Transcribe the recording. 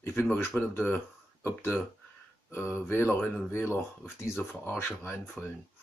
Ich bin mal gespannt, ob die Wählerinnen und Wähler auf diese Verarsche reinfallen.